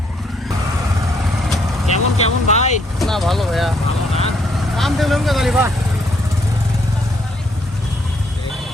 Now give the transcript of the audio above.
কেমন কেমন ভাই? না, ভালো ভাইয়া। ভালো না? নাম দিলাম। বা।